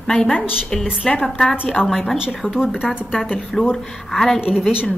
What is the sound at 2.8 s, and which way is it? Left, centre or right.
Speech, centre.